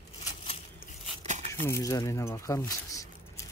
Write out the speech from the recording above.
Şunun güzelliğine bakar mısınız?